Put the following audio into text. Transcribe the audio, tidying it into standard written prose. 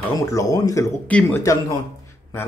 Hở một lỗ như cái lỗ kim ở chân thôi. Là.